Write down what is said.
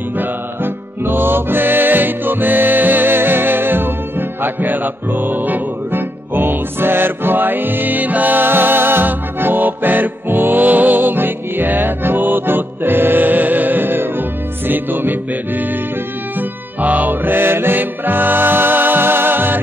No peito meu, aquela flor, conservo ainda o perfume que é todo teu. Sinto-me feliz ao relembrar.